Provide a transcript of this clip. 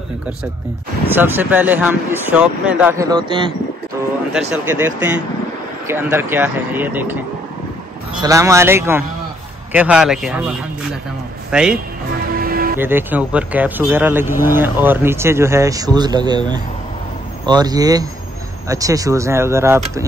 कर सकते हैं। सबसे पहले हम इस शॉप में दाखिल होते हैं, तो अंदर चल के देखते हैं कि अंदर क्या है। ये देखें। अस्सलाम वालेकुम, क्या हाल है? क्या अल्हम्दुलिल्लाह तमाम सही। ये देखें ऊपर कैप्स वगैरह लगी हुई हैं और नीचे जो है शूज़ लगे हुए हैं और ये अच्छे शूज़ हैं। अगर आप।